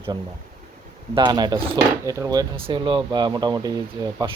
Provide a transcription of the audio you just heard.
জন্য। দা না, এটা সোপ। এটার ওয়েট আছে হলো বা মোটামুটি 500।